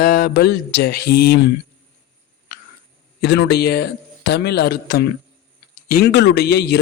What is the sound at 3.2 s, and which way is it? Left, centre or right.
Speech, left.